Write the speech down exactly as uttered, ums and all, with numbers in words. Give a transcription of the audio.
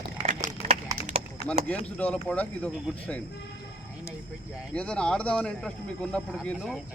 మన games develop అవడానికి ఇది ఒక గుడ్ సైన్. ఏదైనా ఆడదామని ఇంట్రెస్ట్ మీకు ఉన్నప్పటికీను.